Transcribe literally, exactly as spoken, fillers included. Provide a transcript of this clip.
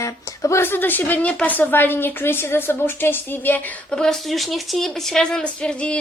Po prostu do siebie nie pasowali, nie czuli się ze sobą szczęśliwie, po prostu już nie chcieli być razem, stwierdzili,